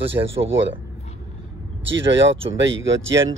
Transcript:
之前说过的，记着要准备一个煎。